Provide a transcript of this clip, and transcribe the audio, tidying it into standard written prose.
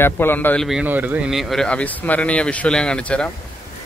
ഗ്യാപ്പുകളുണ്ട്, അതിൽ വീണു വരുത്. ഇനി ഒരു അവിസ്മരണീയ വിഷ്വൽ ഞാൻ കാണിച്ചു തരാം.